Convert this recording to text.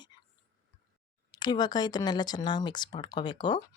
ಇವಾಗ ಇದನ್ನೆಲ್ಲ ಚೆನ್ನಾಗಿ ಮಿಕ್ಸ್ ಮಾಡ್ಕೋಬೇಕು.